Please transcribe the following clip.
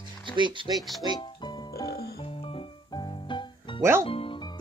Squeak, squeak, squeak. Well,